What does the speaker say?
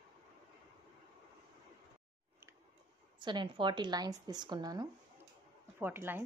So నేను 40 lines తీసుకున్నాను, 40 lines.